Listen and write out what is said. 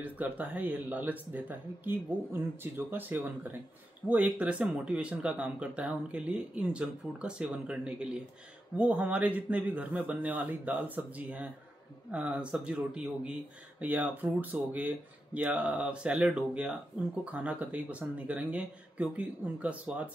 करता है, ये लालच देता है कि वो उन चीज़ों का सेवन करें। वो एक तरह से मोटिवेशन का काम करता है उनके लिए इन जंक फूड का सेवन करने के लिए। वो हमारे जितने भी घर में बनने वाली दाल सब्जी हैं, सब्जी रोटी होगी या फ्रूट्स हो गए या सैलड हो गया, उनको खाना कतई पसंद नहीं करेंगे, क्योंकि उनका स्वाद।